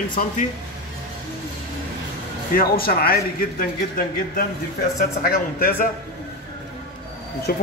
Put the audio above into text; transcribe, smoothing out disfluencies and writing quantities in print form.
سم، فيها option عالي جدا جدا جدا. دي الفئة السادسة، حاجة ممتازة. نشوف.